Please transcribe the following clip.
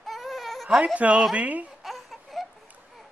Hi, Toby.